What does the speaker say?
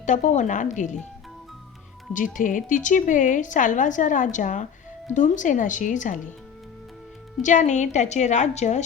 तपोवनात गेली, जिथे तिची भेट साल्वाचा राजा धुमसेनाशी झाली, ज्याने त्याचे राज्य.